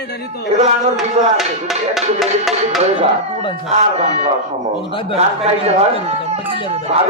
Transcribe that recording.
এগুলো আমার ভিতরে আছে, যদি একটু এদিক ওদিক হয়ে যায় আর গান গাওয়া সম্ভব না। গান গাইতে হয়।